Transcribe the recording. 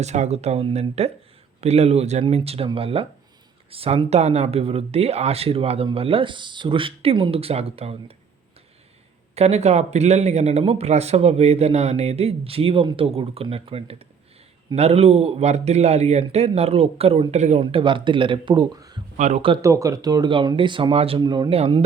సాగుతూ ఉందంటే పిల్లలు జన్మించడం వల్ల, సంతాన అభివృద్ధి ఆశీర్వాదం వల్ల సృష్టి ముందుకు సాగుతూ ఉంది. కనుక ఆ పిల్లల్ని కనడము, ప్రసవ వేదన అనేది జీవంతో కూడుకున్నటువంటిది. నరులు వర్ధిల్లాలి అంటే నరులు ఒక్కరు ఒంటరిగా ఉంటే వర్ధిల్లరు. ఎప్పుడు వారు ఒకరితో ఒకరు తోడుగా ఉండి సమాజంలో ఉండి.